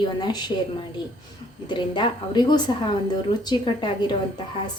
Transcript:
ವಿಡಿಯೋನ ಶೇರ್ ಮಾಡಿ. ಇದರಿಂದ ಅವರಿಗೂ ಸಹ ಒಂದು ರುಚಿಕಟ್ಟಾಗಿರುವಂತಹ.